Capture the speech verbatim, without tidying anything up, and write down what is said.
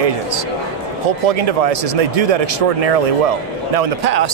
Agents, hole plugging devices, and they do that extraordinarily well. Now, in the past,